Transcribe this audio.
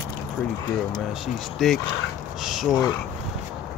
Pretty girl, man. She's thick, short.